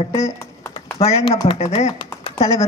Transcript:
வழங்கப்பட்டது. தலைவர்.